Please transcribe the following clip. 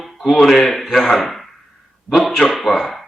구원에 대한 목적과